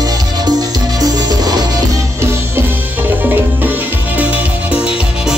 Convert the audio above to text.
(no speech)